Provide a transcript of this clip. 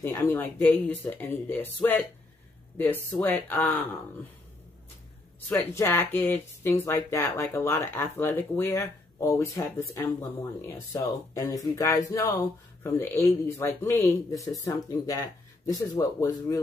I mean, like they used to end their sweat jackets, things like that. Like a lot of athletic wear always had this emblem on there. So, and if you guys know from the 80s like me, this is something that, this is what was really